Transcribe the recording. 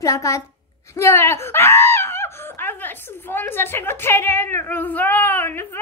Plakat. Nie! Aaa! A won z naszego terenu! Won!